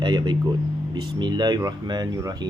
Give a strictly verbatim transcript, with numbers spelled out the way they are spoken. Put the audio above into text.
Ayat berikut. Bismillahirrahmanirrahim.